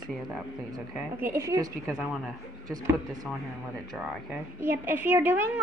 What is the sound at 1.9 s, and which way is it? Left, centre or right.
Speech, centre.